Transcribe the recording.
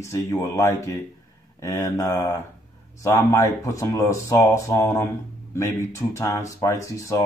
He said you will like it. And so I might put some little sauce on them, maybe 2 times spicy sauce.